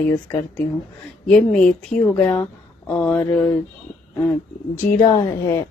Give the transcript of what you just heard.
Use करती हूँ। ये मेथी हो गया और जीरा है।